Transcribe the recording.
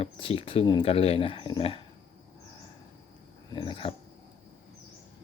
ฉีกครึ่งเหมือนกันเลยนะเห็นไหม เนี่ยนะครับ